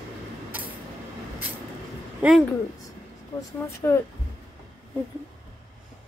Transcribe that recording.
Angry. What's much good.